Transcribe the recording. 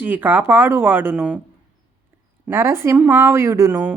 కాపాడువాడును నరసింహావయుడును.